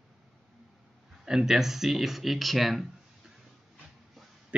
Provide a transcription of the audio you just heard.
And then see if it can.